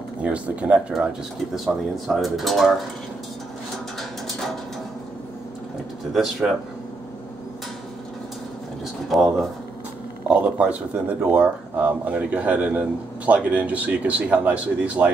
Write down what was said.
Here's the connector. I just keep this on the inside of the door. Connect it to this strip. And just keep all the parts within the door. I'm going to go ahead and then plug it in just so you can see how nicely these light.